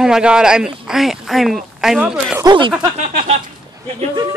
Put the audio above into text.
Oh my god, I'm holy.